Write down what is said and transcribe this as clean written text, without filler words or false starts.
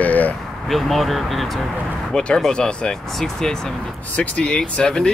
Build motor, bigger turbo. What turbo's on this thing? 6870. 6870?